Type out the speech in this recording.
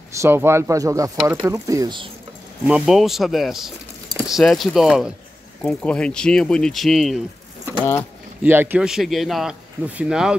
Só vale para jogar fora pelo peso. Uma bolsa dessa, 7 dólares, com correntinha bonitinho, tá? E aqui eu cheguei no final.